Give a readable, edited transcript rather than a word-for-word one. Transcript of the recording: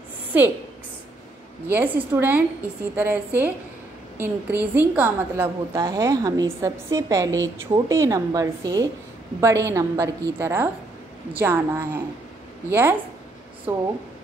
6. Yes student, इसी तरह से इंक्रीजिंग का मतलब होता है हमें सबसे पहले छोटे नंबर से बड़े नंबर की तरफ जाना है। Yes, so.